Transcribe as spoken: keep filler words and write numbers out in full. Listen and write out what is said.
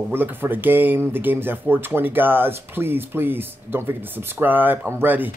We're looking for the game. The game's at four twenty, guys. Please, please don't forget to subscribe. I'm ready.